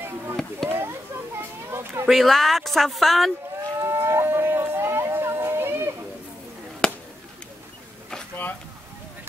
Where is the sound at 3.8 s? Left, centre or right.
Right.